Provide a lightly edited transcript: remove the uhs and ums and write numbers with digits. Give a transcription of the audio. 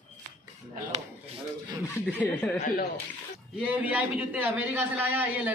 Hello. ये VIP जूते America से लाया, ये।